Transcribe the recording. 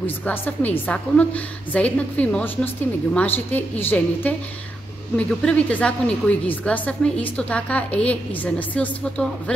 Го изгласавме и законот за еднакви можности меѓу мажите и жените. Меѓу првите закони кои ги изгласавме исто така е и за насилството врз